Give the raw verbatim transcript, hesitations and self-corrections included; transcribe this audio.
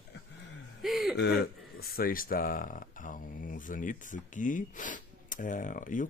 Uh, sei está há uns anitos aqui. Uh, eu